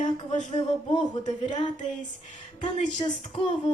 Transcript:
Як важливо Богу довірятись, та не частково.